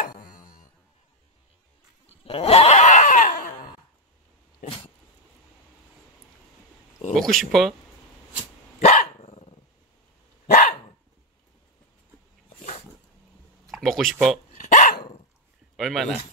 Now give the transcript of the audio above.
먹고 싶어? 먹고 싶어? 얼마나?